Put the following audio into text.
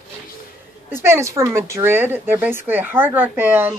This band is from Madrid. They're basically a hard rock band.